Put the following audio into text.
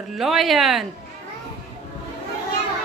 Lion.